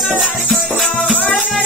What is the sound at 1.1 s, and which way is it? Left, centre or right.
Music, left.